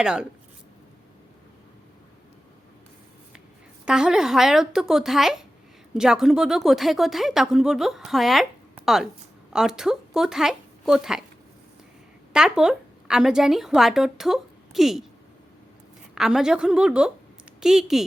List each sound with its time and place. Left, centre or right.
0.0 s a woman's voice: centre
3.8 s a woman's voice: centre
12.3 s speech: centre
16.1 s a woman's voice: centre